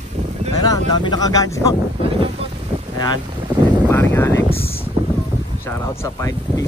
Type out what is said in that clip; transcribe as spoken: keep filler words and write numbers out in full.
Ayan na, ang dami nakagancho. Ayan, paring Alex. Shout out sa five.